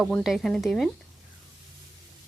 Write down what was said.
লবণটা এখানে দেবেন।